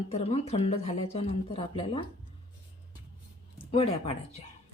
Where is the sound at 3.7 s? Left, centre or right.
Left.